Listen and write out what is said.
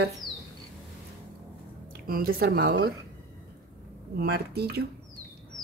Un desarmador, un martillo.